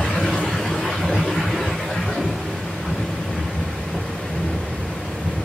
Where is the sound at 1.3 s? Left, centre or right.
Centre.